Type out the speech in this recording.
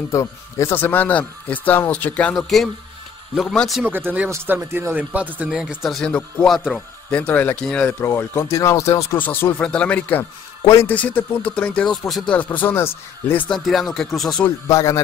Esta semana estamos checando que lo máximo que tendríamos que estar metiendo de empates tendrían que estar siendo 4 dentro de la quiniela de Progol. Continuamos, tenemos Cruz Azul frente al América. 47.32% de las personas le están tirando que Cruz Azul va a ganar.